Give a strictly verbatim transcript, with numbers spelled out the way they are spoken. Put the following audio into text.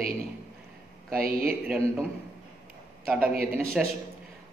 കൈ രണ്ടും തടവിയതിന് ശേഷം.